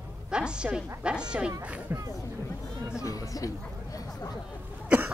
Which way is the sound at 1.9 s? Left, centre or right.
Right.